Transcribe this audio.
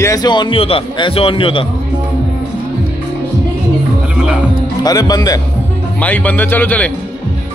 ये ऐसे ऑन नहीं होता, ऐसे ऑन नहीं होता। अरे बंद है, माइक बंद है, चलो चले।